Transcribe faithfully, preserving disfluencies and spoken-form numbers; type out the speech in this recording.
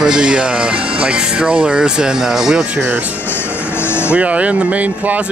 For the uh, like strollers and uh, wheelchairs. We are in the main plaza.